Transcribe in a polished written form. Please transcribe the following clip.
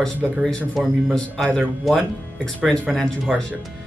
Hardship declaration form, you must either 1, experience financial hardship.